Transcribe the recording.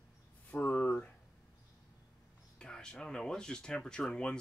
For, gosh, I don't know. One's just temperature and one's